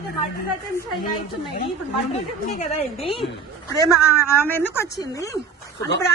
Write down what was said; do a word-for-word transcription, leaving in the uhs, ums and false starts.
Murder attempts అవుతున్నాయి. ఇప్పుడు murder attempt కదా ఇది. ఇప్పుడు ఏమో ఆ- ఆమె ఎందుకు వచ్చింది? ఇప్పుడు?